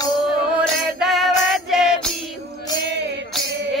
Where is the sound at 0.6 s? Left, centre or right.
Centre.